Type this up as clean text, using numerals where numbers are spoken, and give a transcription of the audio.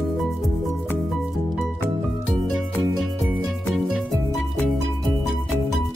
(no speech)